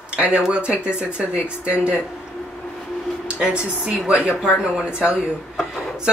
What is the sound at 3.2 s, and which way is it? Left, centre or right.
A woman's voice, right.